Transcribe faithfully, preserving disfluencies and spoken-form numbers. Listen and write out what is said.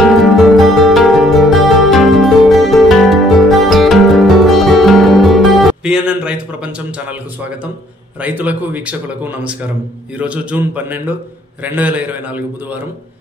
PNN రైతు ప్రపంచం ఛానల్కు స్వాగతం. రైతులకు వీక్షకులకు నమస్కారం. ఈరోజు జూన్ పన్నెండు రెండు వేల ఇరవై నాలుగు బుధవారం.